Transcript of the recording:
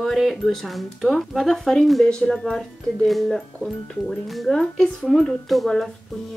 200. Vado a fare invece la parte del contouring e sfumo tutto con la spugnetta.